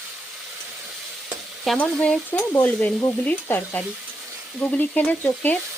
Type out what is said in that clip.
কেমন হয়েছে বলবেন গুগলির তরকারি। গুগলি খেলে চোখের